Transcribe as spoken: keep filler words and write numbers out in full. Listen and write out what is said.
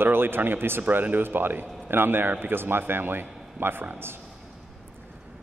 Literally turning a piece of bread into his body, and I'm there because of my family, my friends.